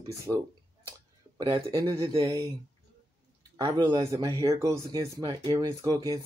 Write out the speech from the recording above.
Slope. But at the end of the day, I realized that my hair goes against my earrings go against.